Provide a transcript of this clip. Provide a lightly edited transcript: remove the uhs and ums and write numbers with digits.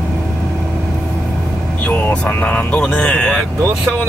ようさん並んどるね。どうしたも。